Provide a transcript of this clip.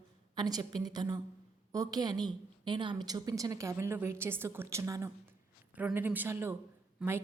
అని చెప్పింది తను. ఓకే అని నేను ఆమె చూపించిన క్యాబిన్లో వెయిట్ చేస్తూ కూర్చున్నాను. 2 నిమిషాల్లో మైక్.